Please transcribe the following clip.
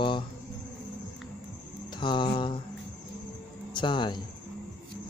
他在。